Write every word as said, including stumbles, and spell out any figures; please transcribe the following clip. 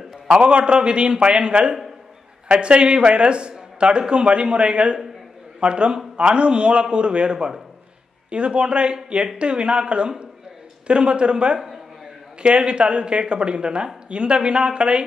Avogadro விதியின் பயன்கள், HIV virus தடுக்கும் வழிமுறைகள் மற்றும் அணு மூலக்கூறு வேறுபாடு, இது போன்ற எட்டு வினாக்களும் திரும்ப திரும்ப கேள்வித்தாளில் கேட்கப்படுகின்றன. இந்த வினாக்களை.